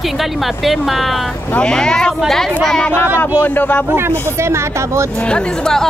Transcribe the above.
Kingali mapema. Yes, mama babondo babu. Mkusema hata bote. That is why.